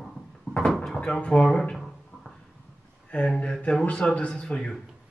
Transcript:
To come forward. And Taimur Saab, this is for you.